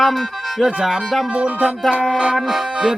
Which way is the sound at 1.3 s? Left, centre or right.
Right.